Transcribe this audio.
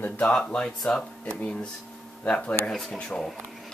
The dot lights up, it means that player has control.